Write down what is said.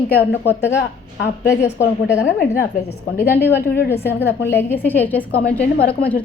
ఇంకా ఎవరైనా కొత్తగా అప్లై చేసుకోవాలనుకుంటే కనుక వెంటనే అప్లై చేసుకోండి. ఇదండి వాళ్ళ వీడియో. చేస్తే కనుక తప్పకుండా లైక్ చేసి, షేర్ చేసి, కామెంట్ చేయండి. మరొక మంచి.